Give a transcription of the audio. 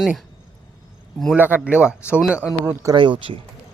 મુલાકાત લેવા સૌને અનુરોધ કરાયો છે.